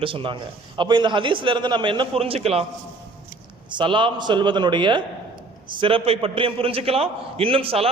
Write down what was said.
சொன்னாங்க. அப்ப இந்த ஹதீஸ்ல இருந்து நம்ம என்ன புரிஞ்சுக்கலாம்? சலாம் சொல்வதனுடைய சிறப்பை பற்றியும் புரிஞ்சுக்கலாம். இன்னும்.